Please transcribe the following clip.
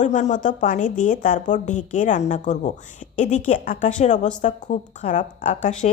পরিমাণ মতো পানি দিয়ে তারপর ঢেকে রান্না করব। এদিকে আকাশের অবস্থা খুব খারাপ, আকাশে।